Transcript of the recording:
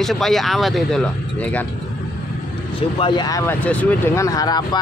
Supaya awet itu loh, ya kan? Supaya awet sesuai dengan harapan.